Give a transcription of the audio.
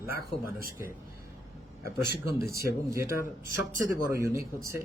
লাখো মানুষকে প্রশিক্ষণ দিচ্ছি এবং যেটার সবচেয়ে বড় ইউনিক হচ্ছে।